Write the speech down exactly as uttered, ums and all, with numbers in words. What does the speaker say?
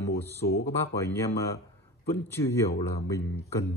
Một số các bác và anh em vẫn chưa hiểu là mình cần.